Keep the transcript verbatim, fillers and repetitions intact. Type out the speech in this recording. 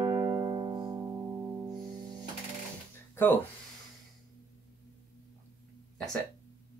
Cool. That's it.